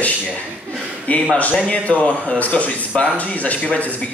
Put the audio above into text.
Jej marzenie to skoczyć z bungee i zaśpiewać ze Zbigniewem.